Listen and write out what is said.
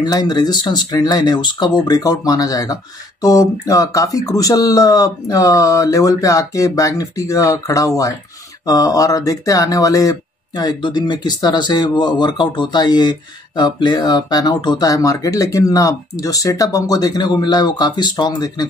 Line resistance trend line है उसका वो ब्रेकआउट माना जाएगा। तो काफ़ी क्रूशल लेवल पे आके बैंक निफ्टी खड़ा हुआ है और देखते हैं आने वाले एक दो दिन में किस तरह से वर्कआउट होता है, ये पैन आउट होता है मार्केट। लेकिन जो सेटअप हमको देखने को मिला है वो काफ़ी स्ट्रांग देखने।